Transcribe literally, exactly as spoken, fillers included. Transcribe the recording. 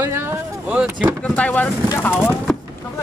对呀，我请跟台湾人比较好啊。